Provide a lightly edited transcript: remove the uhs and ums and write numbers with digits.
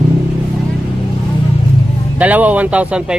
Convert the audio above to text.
Dalawa 1,500.